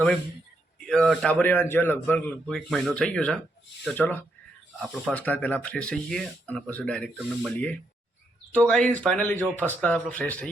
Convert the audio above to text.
તમે ટાબરિયા જ્યાં લગભગ લગભગ એક મહિનો થઈ ગયો છે. તો ચલો, આપણો ફર્સ્ટ ક્લાસ પહેલાં ફ્રેશ થઈ જઈએ અને પછી ડાયરેક્ટ તમને મળીએ. તો ગાઈઝ, ફાઇનલી જો ફર્સ્ટ ક્લાસ આપણો ફ્રેશ થઈ.